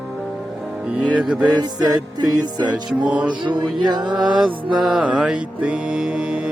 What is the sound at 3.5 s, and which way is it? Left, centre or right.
Music, right.